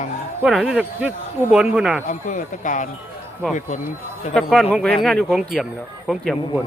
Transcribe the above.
พุ่นน่ะอยู่อุบลพุ่นน่ะ อำเภอตะการ บ่ พืชผล แต่ก่อนผมก็เห็นงานอยู่ของเกียมแล้วของเกียมอุบล